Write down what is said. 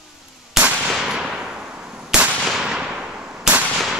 (no speech)